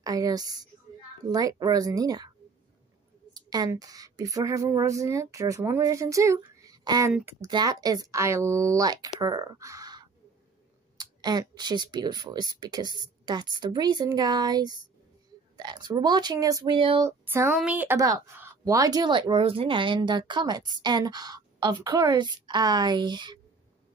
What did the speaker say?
I just like Rosalina. And before having Rosalina, there's one reason too, and that is I like her. And she's beautiful. It's because that's the reason, guys. Thanks for watching this video. Tell me about why do you like Rosalina in the comments. And of course, I